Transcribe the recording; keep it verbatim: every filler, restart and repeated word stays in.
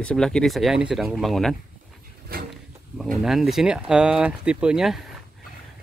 Di sebelah kiri saya ini sedang pembangunan. Bangunan di sini eh, tipenya.